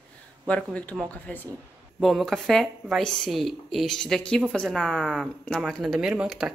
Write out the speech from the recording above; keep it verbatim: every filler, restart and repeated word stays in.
Bora comigo tomar um cafezinho. Bom, meu café vai ser este daqui, vou fazer na, na máquina da minha irmã, que tá